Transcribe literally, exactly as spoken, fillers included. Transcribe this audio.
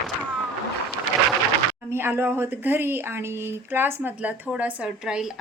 आम्ही आलो आहोत घरी आणि क्लासमधला थोडासा ट्रायल.